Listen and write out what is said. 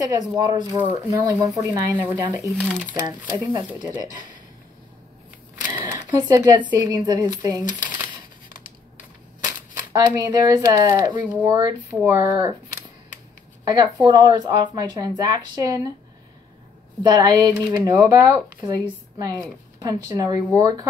Stepdad's waters were normally $1.49. They were down to 89 cents. I think that's what did it. My stepdad's savings of his things. I mean, there is a reward for, I got $4 off my transaction that I didn't even know about because I used my punch in a reward card.